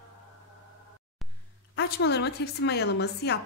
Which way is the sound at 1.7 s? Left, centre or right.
Left.